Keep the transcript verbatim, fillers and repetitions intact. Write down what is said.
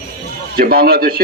যে বাংলাদেশে।